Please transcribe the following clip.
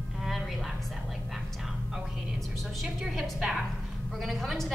And relax that leg back down. Okay, dancer, so shift your hips back. We're gonna come into